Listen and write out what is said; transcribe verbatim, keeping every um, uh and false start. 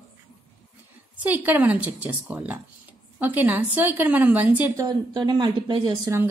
So ఇక్కడ మనం check చేసుకోవాలా, ఓకేనా? సో ఇక్కడ మనం వన్ జీరోతోనే మల్టిప్లై చేస్తున్నాం.